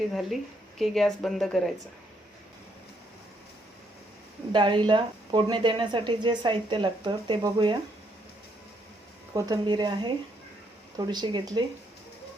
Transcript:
झाली की गॅस बंद करायचा. डाळीला फोडणी देण्यासाठी जे साहित्य लागतं ते बघूया. कोथिंबीर आहे, थोडीशी घेतली.